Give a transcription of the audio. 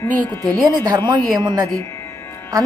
మీకు తెలియని ధర్మం ఏమున్నది?